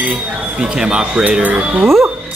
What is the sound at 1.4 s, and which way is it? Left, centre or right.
Speech, right.